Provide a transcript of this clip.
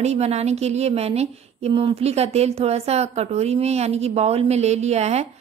बनाने के लिए मैंने ये मूंगफली का तेल थोड़ा सा कटोरी में यानी कि बाउल में ले लिया है।